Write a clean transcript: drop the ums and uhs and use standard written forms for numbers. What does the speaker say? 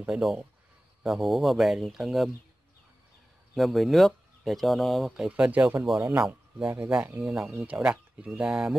Phải đổ vào hố vào bể chúng ta ngâm với nước để cho nó cái phân trâu phân bò nó lỏng ra cái dạng như lỏng như cháo đặc thì chúng ta múc.